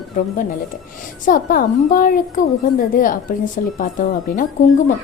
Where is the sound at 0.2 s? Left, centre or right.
Left.